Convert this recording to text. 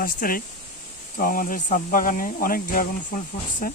28 তারিখ। তো আমাদের ছাদ বাগানে অনেক ড্রাগন ফুল ফুটছে।